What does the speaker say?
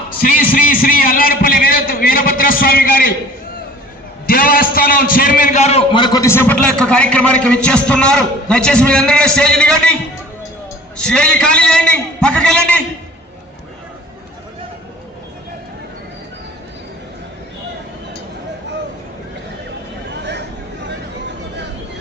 శ్రీ శ్రీ శ్రీ అల్లాడుపల్లి వీరభద్రస్వామి గారి దేవస్థానం చైర్మన్ గారు మరి కొద్దిసేపట్లో యొక్క కార్యక్రమానికి విచ్చేస్తున్నారు. దయచేసి మీరందరూ స్టేజ్ దిగండి, స్టేజ్ ఖాళీ చేయండి, పక్కకి వెళ్ళండి.